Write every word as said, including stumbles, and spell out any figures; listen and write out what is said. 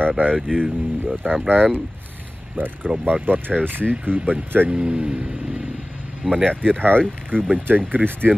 ដែលយើងតាមដានបាទក្រុមបាល់ទាត់ Chelsea គឺបញ្ចេញម្នាក់ទៀតហើយគឺបញ្ចេញ Christian។